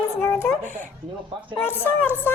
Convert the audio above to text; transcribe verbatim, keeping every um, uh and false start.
ಕಾಣಿಸಬಹುದು. ವರ್ಷ ವರ್ಷ.